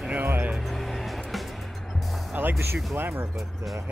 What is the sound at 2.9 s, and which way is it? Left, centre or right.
Speech, right.